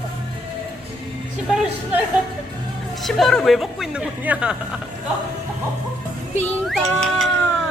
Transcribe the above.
신발을 신어야 돼. 신발을 왜 벗고 있는 거냐? 빙땅.